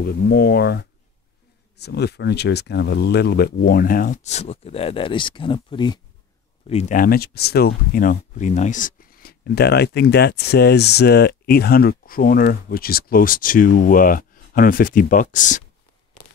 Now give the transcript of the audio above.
Bit more. Some of the furniture is kind of a little bit worn out. Look at that. That is kind of pretty damaged, but still, you know, pretty nice. And that, I think that says 800 kroner, which is close to 150 bucks.